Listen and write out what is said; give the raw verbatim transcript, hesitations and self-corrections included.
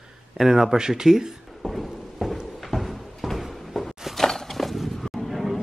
And then I'll brush your teeth.